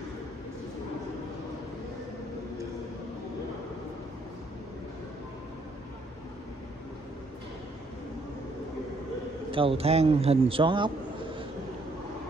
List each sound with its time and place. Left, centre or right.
9.5 s a man's voice: centre